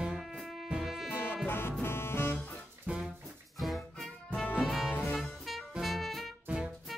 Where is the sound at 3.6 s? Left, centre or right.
Centre.